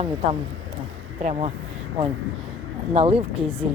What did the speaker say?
І там прямо он, наливки зі.